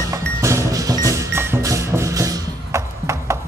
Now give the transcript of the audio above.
(no speech)